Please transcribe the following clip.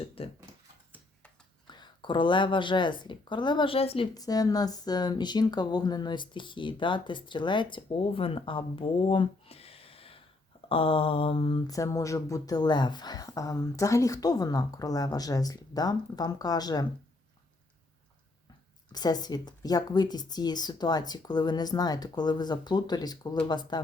Королева жезлів. Королева жезлів — це в нас жінка вогненої стихії, да? Це стрілець, овен або це може бути лев. Взагалі, хто вона, королева жезлів? Да? Вам каже Всесвіт, як вийти з цієї ситуації, коли ви не знаєте, коли ви заплутались, коли вас там.